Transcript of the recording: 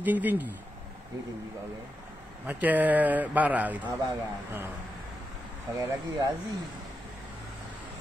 Tinggi-tinggi. Tinggi-tinggi kok ore. Mace bara gitu. Ha, bara. Ha. Sore lagi Razi.